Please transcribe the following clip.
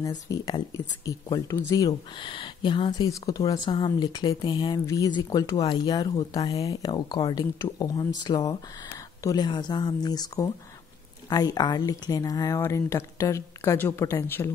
VL is equal to 0। यहाँ से इसको थोड़ा सा हम लिख लेते हैं। V is equal to IR होता है according to Ohm's law, तो लिहाजा हमने इसको IR लिख लेना है। और इंडक्टर का जो पोटेंशियल।